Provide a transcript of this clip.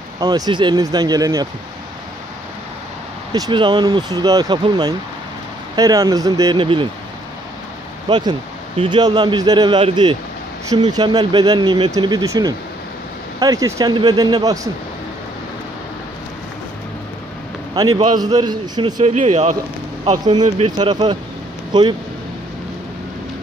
Ama siz elinizden geleni yapın. Hiçbir zaman umutsuzluğa kapılmayın. Her anınızın değerini bilin. Bakın, Yüce Allah'ın bizlere verdiği şu mükemmel beden nimetini bir düşünün. Herkes kendi bedenine baksın. Hani bazıları şunu söylüyor ya, aklını bir tarafa koyup